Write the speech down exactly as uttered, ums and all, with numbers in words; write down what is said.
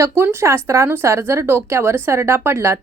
शकूनशास्त्रानुसार जर डोक्यावर सरडा पडला.